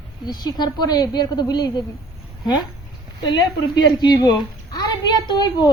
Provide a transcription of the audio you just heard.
যে শিখার পরে বিয়ের কথা ভুলেই যাবি। হ্যাঁ, তাহলে পরে বিয়ার কি হইব? আরে বিয়ে তো হইব।